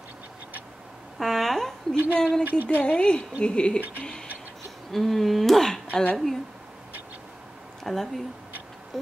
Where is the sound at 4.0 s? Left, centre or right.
Centre.